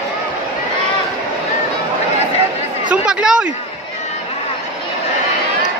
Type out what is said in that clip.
Sumbag, Loy!